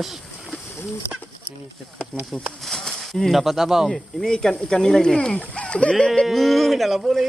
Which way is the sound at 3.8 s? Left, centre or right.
Centre.